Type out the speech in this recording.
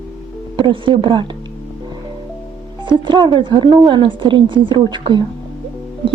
Просив брат. Сестра розгорнула на сторінці з ручкою.